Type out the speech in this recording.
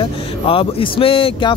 अब इसमें क्या